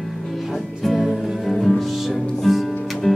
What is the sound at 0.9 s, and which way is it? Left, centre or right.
Music, centre.